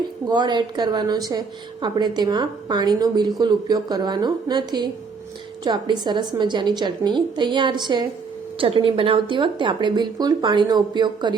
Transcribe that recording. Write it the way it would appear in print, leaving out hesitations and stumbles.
ગોળ એડ કરવાનો છે. આપણે તેમાં પાણીનો બિલકુલ ઉપયોગ કરવાનો નથી. જો, આપણી સરસ મજાની ચટણી તૈયાર છે. ચટણી બનાવતી વખતે આપણે બિલકુલ પાણીનો ઉપયોગ કર્યો.